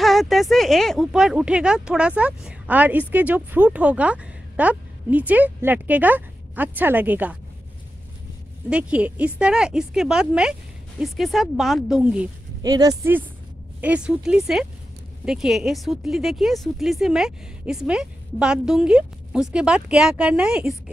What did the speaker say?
सहायता से ये ऊपर उठेगा थोड़ा सा और इसके जो फ्रूट होगा तब नीचे लटकेगा, अच्छा लगेगा। देखिए इस तरह। इसके बाद मैं इसके साथ बांध दूंगी ये रस्सी, ये सूतली से। देखिए ये सूतली, देखिए सूतली से मैं इसमें बांध दूंगी। उसके बाद क्या करना है, इस